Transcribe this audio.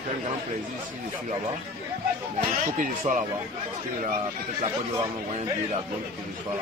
C'est un grand plaisir si je suis là-bas. Mais il faut que je sois là-bas. Parce que peut-être la Côte d'Ivoire m'envoie un billet d'avion pour que je sois là.